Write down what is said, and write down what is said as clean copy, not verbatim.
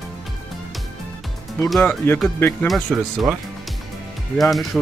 Burada yakıt bekleme süresi var. Yani